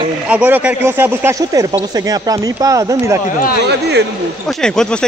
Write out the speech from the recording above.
Agora eu quero que você vá buscar chuteiro pra você ganhar pra mim e pra Danilo aqui dentro. Joga dinheiro no bolso. Oxê, enquanto você